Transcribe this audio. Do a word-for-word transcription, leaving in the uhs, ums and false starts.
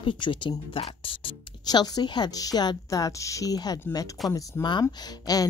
Perpetuating that. Chelsea had shared that she had met Kwame's mom and